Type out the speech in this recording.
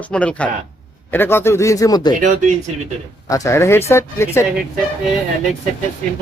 Model খাট। হ্যাঁ। এটা কত, 2 ইঞ্চির মধ্যে? এটাও 2 ইঞ্চির ভিতরে। আচ্ছা, এটা headset, leg set? Headset, leg set same.